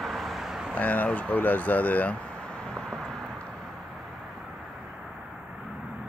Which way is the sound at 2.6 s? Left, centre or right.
Centre.